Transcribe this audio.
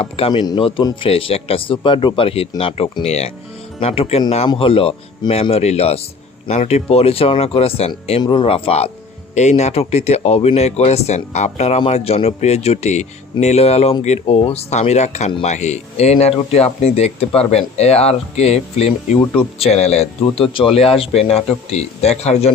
Upcoming নতুন fresh একটা super duper hit নাটক নিয়ে। নাটকের নাম হলো মেমোরি লস। নাটকটি পরিচালনা করেছেন ইমরুল রাফাত। এই নাটকটিতে অভিনয় করেছেন আপনার আমার জনপ্রিয় জুটি নিলয় আলমগীর ও সামিরা খান মাহি। এই নাটকটি আপনি দেখতে পারবেন ARK film YouTube চ্যানেলে। দ্রুত চলে আসবে নাটকটি দেখার জন্য।